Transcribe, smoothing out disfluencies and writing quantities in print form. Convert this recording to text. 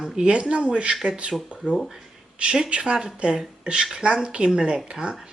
Jedną łyżkę cukru, 3/4 szklanki mleka.